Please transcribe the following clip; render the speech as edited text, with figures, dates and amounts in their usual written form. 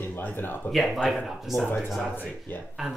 Liven it up a bit. Yeah, liven up the More sound, exactly. vitality, Yeah. And